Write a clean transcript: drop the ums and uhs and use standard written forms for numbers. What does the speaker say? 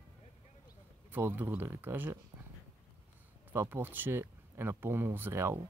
Какво друго да ви кажа? Това плодче е напълно озряло.